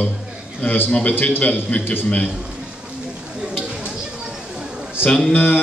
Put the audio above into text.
Som har betytt väldigt mycket för mig. Sen.